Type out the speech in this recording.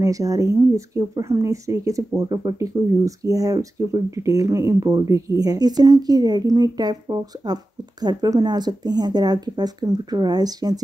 जा रही हूँ, जिसके ऊपर हमने इस तरीके से बॉर्डर पट्टी को यूज़ किया है और उसके ऊपर डिटेल में एम्ब्रॉयडरी की है। इस तरह की readymade type frocks आप खुद घर पर बना सकते हैं। अगर आपके पास कंप्यूटराइज्ड या।